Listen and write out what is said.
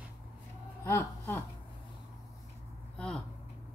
Ah, ah. Ah.